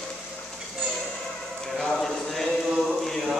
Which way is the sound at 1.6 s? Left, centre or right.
Centre.